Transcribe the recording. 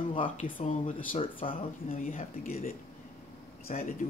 Unlock your phone with a cert file. You know, you have to get it. So I had to do